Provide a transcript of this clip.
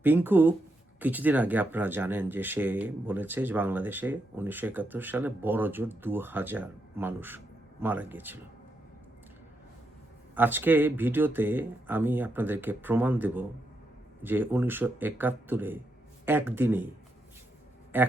পিঙ্কু কিছুদিন আগে আপনারা জানেন যে সে বলেছে যে বাংলাদেশে 1971 সালে বড়জোর 2000 মানুষ মারা গিয়েছিল। আজকে ভিডিওতে আমি আপনাদেরকে প্রমাণ দেব যে 1971-এ একদিনেই 1